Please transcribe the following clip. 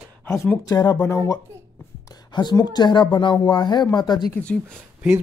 हंसमुख चेहरा बना हुआ है। माताजी किसी फेस।